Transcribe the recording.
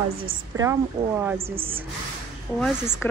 Оазис, прям оазис. Оазис.